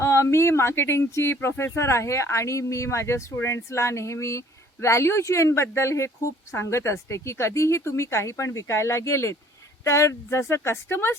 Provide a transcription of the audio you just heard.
मी मार्केटिंगची professor आहे आणि मी माझ्या स्टुडंट्सला नेहमी व्हॅल्यू चेनबद्दल हे खूप सांगत असते की कधीही तुम्ही काही पण विकायला गेलेत तर जसं कस्टमर्स.